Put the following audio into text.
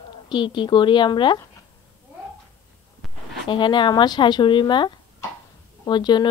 কি কি করি আমরা। এখানে আমার শাশুড়ি মা ওর জন্য।